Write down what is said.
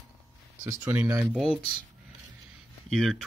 It says 29 volts, either